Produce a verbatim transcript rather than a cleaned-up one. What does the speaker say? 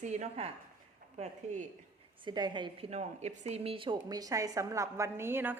เนาะค่ะ เพื่อที่สิได้ให้พี่น้อง FC มีโชคมีชัยสำหรับวันนี้เนาะ